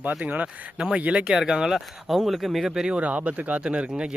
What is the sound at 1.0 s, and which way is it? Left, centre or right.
Speech, right.